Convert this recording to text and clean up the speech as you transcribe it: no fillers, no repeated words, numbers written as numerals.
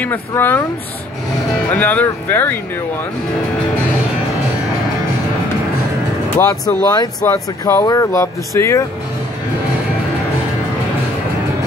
Game of Thrones, another very new one. Lots of lights, lots of color, love to see it.